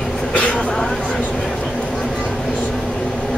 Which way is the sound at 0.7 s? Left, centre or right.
Centre.